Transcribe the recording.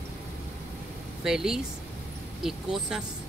Feliz y cosas.